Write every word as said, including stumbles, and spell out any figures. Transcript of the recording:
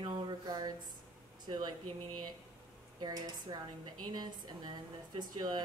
Anal regards to like the immediate area surrounding the anus, and then the fistula.